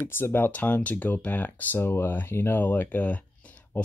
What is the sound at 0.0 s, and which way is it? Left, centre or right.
Speech, left.